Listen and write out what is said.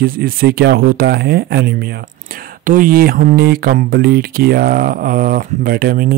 इससे क्या होता है? एनीमिया। तो ये हमने कंप्लीट किया विटामिन।